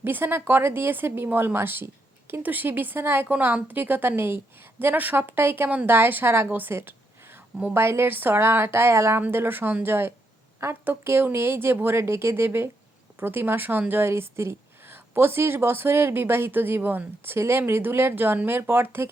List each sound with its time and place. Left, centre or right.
0.0 s a woman's voice: right
6.5 s a sound: right
7.7 s a woman's voice: right